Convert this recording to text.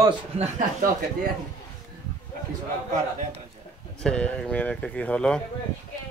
Dos que tiene. Aquí son las caras de. Sí, mire que aquí solo.